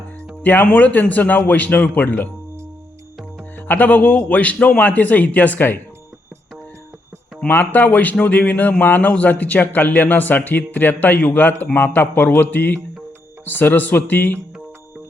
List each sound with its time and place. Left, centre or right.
0.4 s a man's voice: left
3.7 s a man's voice: left
7.4 s a man's voice: left